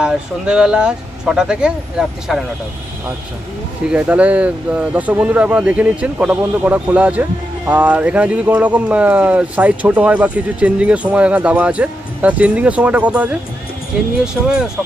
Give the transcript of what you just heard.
আর সন্ধেবেলা 6টা থেকে রাত্রি 9:30 অবধি। আচ্ছা ঠিক আছে, তাহলে দর্শক বন্ধুরা আপনারা দেখে নিচ্ছেন কটা পর্যন্ত কটা খোলা আছে। আর এখানে যদি কোনো রকম সাইজ ছোটো হয় বা কিছু চেঞ্জিংয়ের সময় এখানে দেওয়া আছে, তা চেঞ্জিংয়ের সময়টা কত আছে? চেঞ্জিংয়ের সময়।